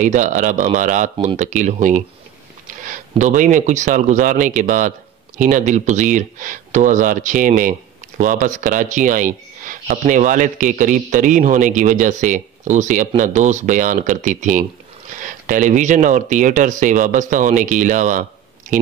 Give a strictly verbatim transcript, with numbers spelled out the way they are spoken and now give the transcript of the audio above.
मुत्तहिदा अरब अमारात मुंतकिल हुई। दुबई में कुछ साल गुजारने के बाद हिना दिलपज़ीर दो हज़ार छह में वापस कराची आई। अपने वालिद के करीब तरीन होने की वजह से उसे अपना दोस्त बयान करती थीं। टेलीविज़न और थिएटर से वाबस्ता होने के अलावा।